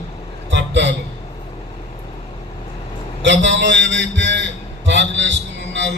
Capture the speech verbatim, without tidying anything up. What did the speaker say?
తట్టాలు. గతంలో ఏదైతే పాకలేసుకుని ఉన్నారు.